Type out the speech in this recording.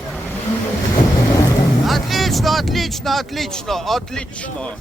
Отлично, отлично, отлично, отлично.